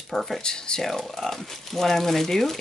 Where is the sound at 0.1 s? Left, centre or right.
Centre.